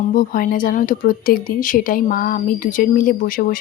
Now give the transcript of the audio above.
সম্ভব হয় না জানো তো প্রত্যেক দিন, সেটাই মা আমি দুজন মিলে বসে বসে।